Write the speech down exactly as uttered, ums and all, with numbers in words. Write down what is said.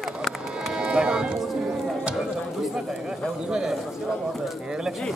दूसरा गाएगा।